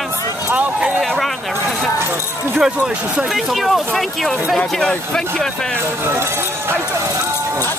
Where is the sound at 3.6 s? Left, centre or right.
Centre.